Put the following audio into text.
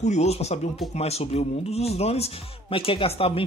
Curioso para saber um pouco mais sobre o mundo dos drones, mas quer gastar bem.